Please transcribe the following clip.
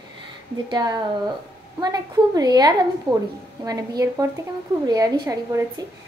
যেটা মানে খুব রেয়ার আমি পরি, মানে বিয়ের পর থেকে আমি খুব রেয়ারই শাড়ি পরেছি।